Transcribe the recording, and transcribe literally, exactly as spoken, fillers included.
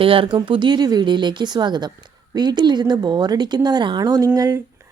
എല്ലാവർക്കും പുതിയൊരു വീഡിയോയിലേക്ക് സ്വാഗതം. വീട്ടിലിരുന്ന് ബോറടിക്കുന്നവരാണോ നിങ്ങൾ?